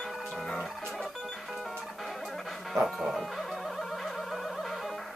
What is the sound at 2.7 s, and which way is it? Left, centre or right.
Music, centre.